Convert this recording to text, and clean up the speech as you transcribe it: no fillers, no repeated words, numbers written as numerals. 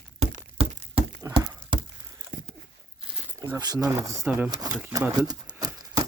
Zawsze na noc zostawiam taki badyl.